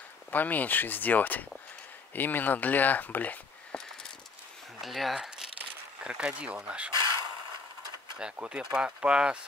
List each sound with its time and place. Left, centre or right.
0.3 s speech: left
3.7 s a sound: centre
4.8 s speech: centre
8.2 s speech: centre